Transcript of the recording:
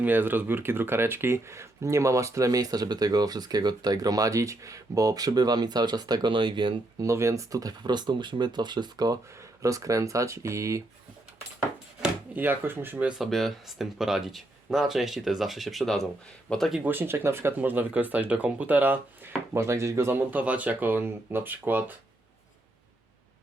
Z rozbiórki drukareczki. Nie mam aż tyle miejsca, żeby tego wszystkiego tutaj gromadzić, bo przybywa mi cały czas tego, no więc tutaj po prostu musimy to wszystko rozkręcać i jakoś musimy sobie z tym poradzić. No a części też zawsze się przydadzą, bo taki głośniczek na przykład można wykorzystać do komputera, można gdzieś go zamontować jako na przykład.